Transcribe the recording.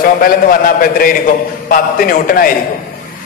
ബലം എന്ന് പറഞ്ഞാൽ അപ്പൊ എത്രയായിരിക്കും? 10 ന്യൂട്ടൺ ആയിരിക്കും.